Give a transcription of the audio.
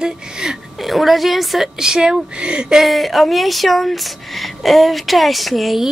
Urodziłem się o miesiąc wcześniej.